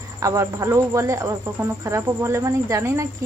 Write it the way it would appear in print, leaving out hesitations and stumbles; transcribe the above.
আবার ভালোও বলে, আবার কখনো খারাপও বলে, মানে জানি না কি।